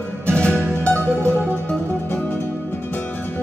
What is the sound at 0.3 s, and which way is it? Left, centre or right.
Music, centre.